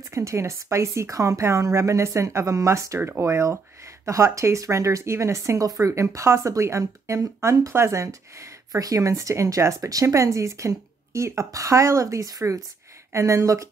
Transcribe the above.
Contain a spicy compound reminiscent of a mustard oil. The hot taste renders even a single fruit impossibly unpleasant for humans to ingest, but chimpanzees can eat a pile of these fruits and then look